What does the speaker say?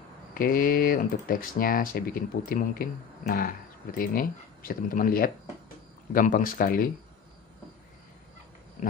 Oke, untuk teksnya saya bikin putih mungkin. Nah, seperti ini, bisa teman-teman lihat. Gampang sekali.